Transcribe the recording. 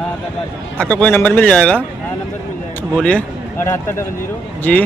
आपका कोई नंबर मिल जाएगा? हाँ, नंबर मिल जाएगा। बोलिए। 7800 जी।